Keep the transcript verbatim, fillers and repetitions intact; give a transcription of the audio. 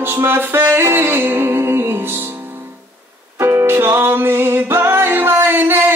My face, call me by my name.